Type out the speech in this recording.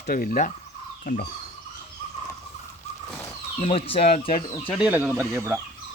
ഇഷ്ടമില്ല. കണ്ടോ, നമുക്ക് ചെടികളൊക്കെ ഒന്ന് പരിചയപ്പെടാം.